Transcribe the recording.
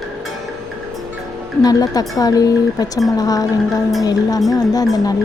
நல்லா தக்காளி, பச்சை மிளகா, வெங்காயம் எல்லாமே வந்து அந்த நல்லா.